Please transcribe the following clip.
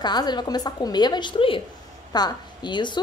Casa, ele vai começar a comer, vai destruir, tá? E isso.